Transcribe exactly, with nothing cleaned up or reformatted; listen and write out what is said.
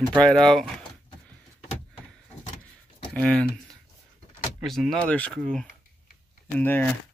Pry it out, and there's another screw in there.